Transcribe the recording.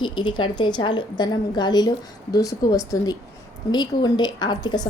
ఇది కడితే చాలు, ధనం గాలిలో దూసుకు వస్తుంది. మీకు ఉండే ఆర్థిక.